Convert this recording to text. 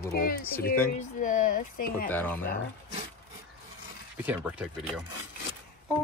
Little city thing. Here's the thing. Put that on there. Became a BrickTech video.